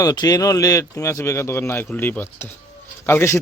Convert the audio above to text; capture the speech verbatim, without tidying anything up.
ট্রেনও লেট, তুমি আজকে বেকার দোকান নাই খুললেই পারতে। কালকে।